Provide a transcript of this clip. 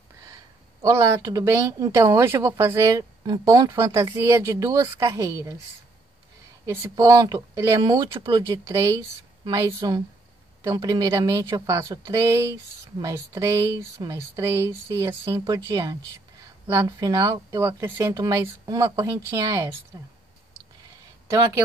Olá, tudo bem? Então hoje eu vou fazer um ponto fantasia de duas carreiras. Esse ponto ele é múltiplo de 3 mais 1. Então primeiramente eu faço 3 mais 3 mais 3 e assim por diante. Lá no final eu acrescento mais uma correntinha extra. Então aqui